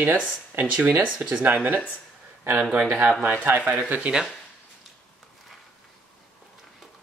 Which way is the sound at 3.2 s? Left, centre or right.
Right.